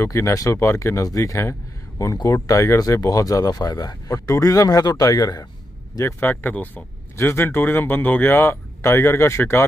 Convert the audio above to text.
जो कि national park के नज़दीक हैं, उनको टाइगर से बहुत ज़्यादा फ़ायदा है। और टूरिज़्म है तो टाइगर है, ये एक फैक्ट है दोस्तों। जिस दिन टूरिज़्म बंद हो गया, टाइगर का शिकार।